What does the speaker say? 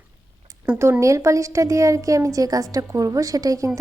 তো নেল পালিশটা দিয়ে আর কি আমি যে কাজটা করব সেটাই কিন্তু।